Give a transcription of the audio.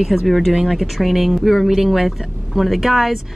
Because we were doing like a training. We were meeting with one of the guys.